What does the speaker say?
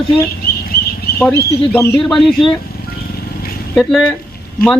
છે. પરિસ્થિતિ ગંભીર બની છે, એટલે.